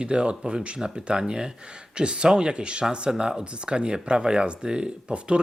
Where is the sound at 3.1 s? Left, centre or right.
Centre.